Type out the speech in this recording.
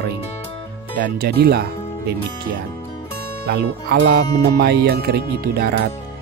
Kering. Dan jadilah demikian. Lalu Allah menamai yang kering itu darat,